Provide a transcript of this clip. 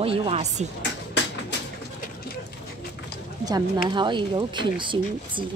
可以話事，人民可以有權選自己。